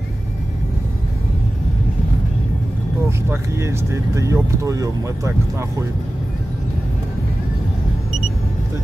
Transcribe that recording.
Кто ж так ездит-то, ёб твою, мы так нахуй. Ты